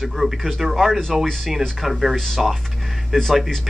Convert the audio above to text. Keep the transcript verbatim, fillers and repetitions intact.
A group, because their art is always seen as kind of very soft. It's like these